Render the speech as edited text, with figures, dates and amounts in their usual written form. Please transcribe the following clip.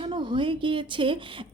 হয়ে গিয়েছে।